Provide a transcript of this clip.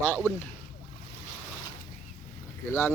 Laon. Kailangan.